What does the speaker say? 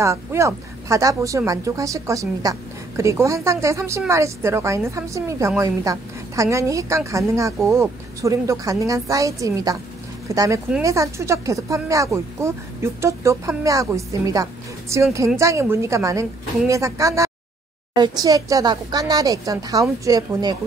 나왔고요. 받아보시면 만족하실 것입니다. 그리고 한 상자에 30마리씩 들어가 있는 30미 병어입니다. 당연히 횟감 가능하고 조림도 가능한 사이즈입니다. 그 다음에 국내산 추적 계속 판매하고 있고 육젓도 판매하고 있습니다. 지금 굉장히 문의가 많은 국내산 까나리 멸치액젓하고 까나리 액젓 다음 주에 보내고.